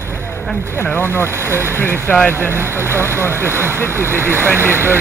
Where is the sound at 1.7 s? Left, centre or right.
Left.